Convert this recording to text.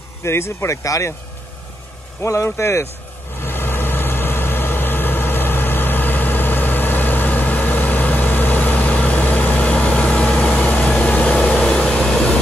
De diésel por hectárea. ¿Cómo la ven ustedes?